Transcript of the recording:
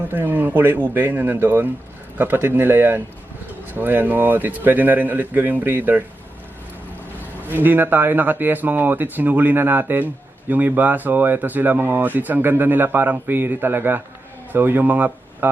Ito yung kulay ube na nandoon. Kapatid nila yan. So ayan mga otits, pwede na rin ulit gawing breeder. Hindi na tayo naka-TS mga otits, sinuhuli na natin yung iba. So eto sila mga otits, ang ganda nila, parang fairy talaga. So yung mga